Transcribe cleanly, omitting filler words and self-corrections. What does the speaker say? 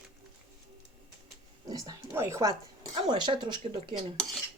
Не знаю, може хватить. А може ще трошки докинемо.